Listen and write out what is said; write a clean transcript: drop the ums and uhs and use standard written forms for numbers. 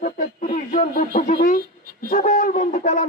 33 জন বুদ্ধিজীবী যুগলবন্দি কলাম।